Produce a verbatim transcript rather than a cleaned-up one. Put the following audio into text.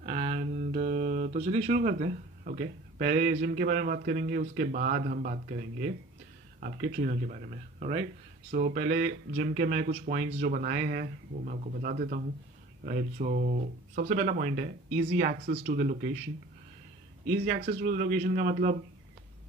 And uh, तो चलिए शुरू करते हैं। ओके, पहले जिम के बारे में बात करेंगे, उसके बाद हम बात करेंगे आपके ट्रेनर के बारे में। ऑलराइट, सो पहले जिम के मैं कुछ पॉइंट्स जो बनाए हैं वो मैं आपको बता देता हूँ। राइट, सो सबसे पहला पॉइंट है easy access to the location. Easy access to the location का मतलब।